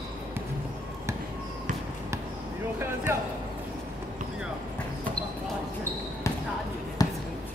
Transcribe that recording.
你跟我开玩笑。这个。差点。